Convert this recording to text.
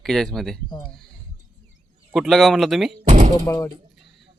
41मध्ये. हां. कुठलं गाव म्हणला तुम्ही? डोंबाळवाडी.